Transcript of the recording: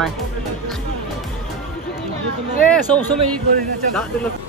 এ সব সময় ই করিস না, চল।